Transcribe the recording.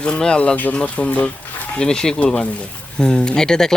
জন্য আল্লাহর জন্য সুন্দর জিনিসই কুরবানি দেয়। এটা দেখলাম।